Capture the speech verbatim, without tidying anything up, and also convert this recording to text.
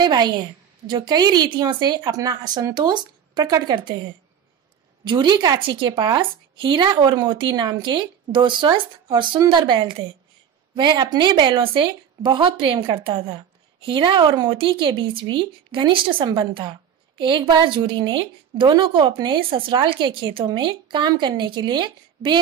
भाई हैं जो कई रीतियों से अपना असंतोष प्रकट करते हैं। झूरी काछी के पास हीरा और मोती नाम के दो स्वस्थ और सुंदर बैल थे। वह अपने बैलों से बहुत प्रेम करता था। हीरा और मोती के बीच भी घनिष्ठ संबंध था। एक बार झूरी ने दोनों को अपने ससुराल के खेतों में काम करने के लिए भेज।